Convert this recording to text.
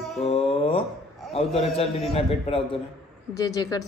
તો આવતો રે, ચાલ, દીદીના પેટ પર આવતો રે. જે જે.